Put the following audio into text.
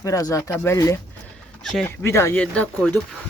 Biraz zaten belli. Şey, bir daha yeniden koydum.